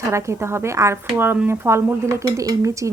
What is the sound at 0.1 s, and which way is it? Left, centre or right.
Speech, right.